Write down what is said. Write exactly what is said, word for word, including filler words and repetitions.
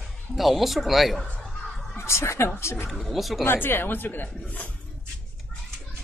だから面白くないよ。面白くない、面白くない。面白くない。間違いない、面白くない。